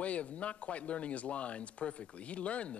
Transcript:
Way of not quite learning his lines perfectly. He learned them.